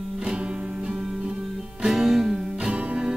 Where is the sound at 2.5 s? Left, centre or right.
Right.